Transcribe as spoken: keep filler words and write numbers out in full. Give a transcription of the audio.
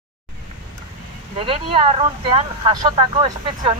Legedia arruntean jasotako espezie.